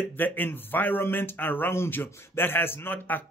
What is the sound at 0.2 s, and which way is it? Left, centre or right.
A man's voice, left.